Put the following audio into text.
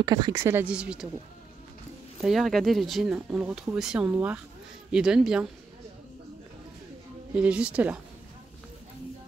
4XL à 18 €. D'ailleurs, regardez le jean, on le retrouve aussi en noir. Il donne bien. Il est juste là.